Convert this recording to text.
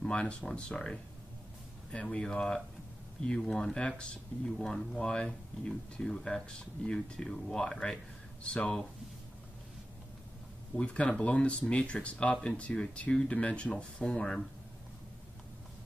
Minus 1, sorry. And we got u1x, u1y, u2x, u2y, right? So we've kind of blown this matrix up into a two-dimensional form.